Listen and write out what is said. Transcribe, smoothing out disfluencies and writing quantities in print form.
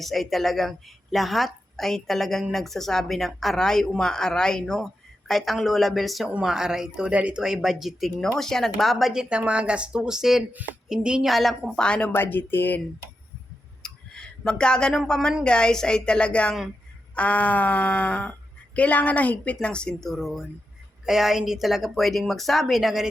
Ay talagang lahat ay talagang nagsasabi ng aray, umaaray, no? Kahit ang Lola Bells niya umaaray ito dahil ito ay budgeting, no? Siya nagbabudget ng mga gastusin. Hindi niya alam kung paano budgetin. Magkaganon pa man guys ay talagang kailangan ng higpit ng sinturon. Kaya hindi talaga pwedeng magsabi na ganito.